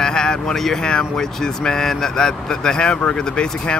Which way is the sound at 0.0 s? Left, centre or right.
Centre.